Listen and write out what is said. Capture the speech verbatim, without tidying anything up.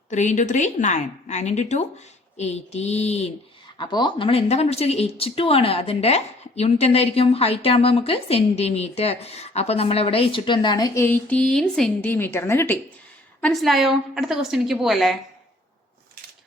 Three into three nine, nine into two eighteen. അപ്പോൾ നമ്മൾ എന്താ കണ്ടുപിടിച്ചത്? എച്ച് ടു ആണ്. അതിന്റെ യൂണിറ്റ് എന്തായിരിക്കും? ഹൈറ്റ് ആകുമ്പോൾ നമുക്ക് സെന്റിമീറ്റർ. അപ്പോൾ നമ്മളിവിടെ എച്ച് ടു എന്താണ്? എയ്റ്റീൻ സെന്റിമീറ്റർ എന്ന് കിട്ടി. മനസ്സിലായോ? അടുത്ത ക്വസ്റ്റ്യനിക്ക് പോവല്ലേ?